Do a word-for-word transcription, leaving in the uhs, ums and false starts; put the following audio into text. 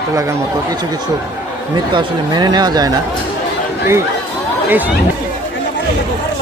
লাগার মতো কিছু কিছু মৃত্যু আসলে মেনে নেওয়া যায় না। এই এই।